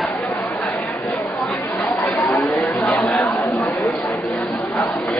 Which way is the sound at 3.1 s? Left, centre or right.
Centre.